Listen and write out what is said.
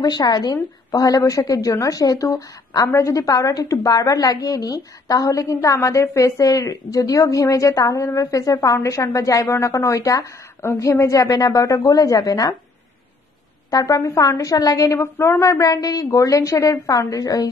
সারাদিন পহেলা বৈশাখের জন্য, সেহেতু আমরা যদি পাউডারটা একটু বারবার লাগিয়ে নিই তাহলে কিন্তু আমাদের ফেসের যদিও ঘেমে যায়, তাহলে কিন্তু আমাদের ফেসের ফাউন্ডেশন বা যাই বলো না কেন ওইটা ঘেমে যাবে না বা ওটা গলে যাবে না। তারপর আমি ফাউন্ডেশন লাগিয়ে নেব ফ্লোরমার ব্র্যান্ডেরই গোল্ডেন শেডের ফাউন্ডেশন।